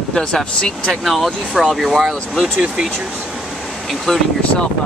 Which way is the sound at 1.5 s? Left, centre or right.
Centre.